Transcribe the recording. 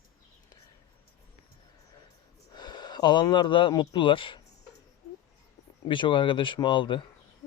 Alanlar da mutlular. Birçok arkadaşım aldı.